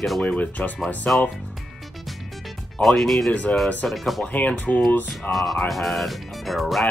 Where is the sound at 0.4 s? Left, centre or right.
Left.